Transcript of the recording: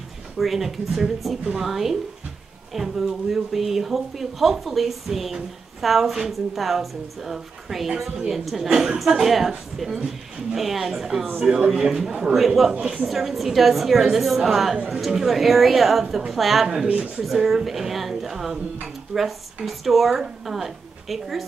We're in a conservancy blind, and we will be hopefully seeing thousands and thousands of cranes come in tonight. Yes, yes. And what the Conservancy does here in this particular area of the Platte, we preserve and restore acres.